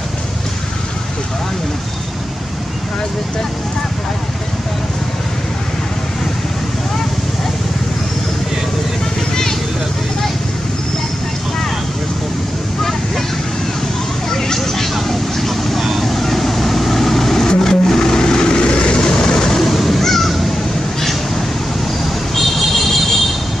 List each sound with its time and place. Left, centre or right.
9.3 s vehicle: centre
14.3 s vehicle: centre
19.6 s a sound: centre
22.3 s vehicle: centre